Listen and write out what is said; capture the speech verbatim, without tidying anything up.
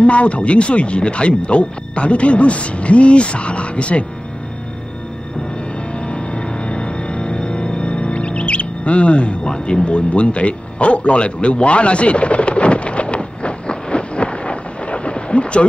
貓頭鷹雖然係睇唔到，但都聽到時哩沙啦嘅聲。唉，橫掂悶悶地，好，落嚟同你玩下先。咁嘴。